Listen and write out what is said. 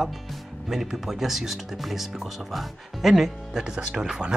Many people are just used to the place because of her. Anyway, that is a story for another.